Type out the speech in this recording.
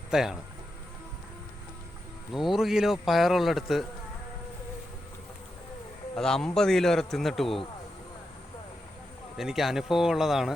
തത്തയാണ്. 100 kilo പയറുള്ളിടത്ത് അത് 50 kilo വരെ തിന്നിട്ട് പോകും. എനിക്ക് അനുഭവമുള്ളതാണ്.